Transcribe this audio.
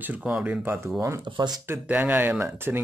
வச்சுருக்கோம் அப்படின்னு பார்த்துக்குவோம். ஃபஸ்ட்டு தேங்காய் எண்ணெய், சரிங்களா?